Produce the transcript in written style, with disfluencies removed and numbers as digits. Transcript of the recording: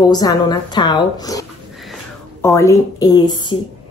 Vou usar no Natal. Olhem esse.